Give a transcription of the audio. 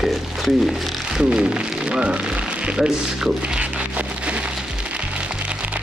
Okay, 3, 2, 1, let's go.